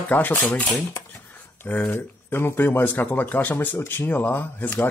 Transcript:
Caixa também tem. Eu não tenho mais cartão da Caixa, mas eu tinha lá, resgate.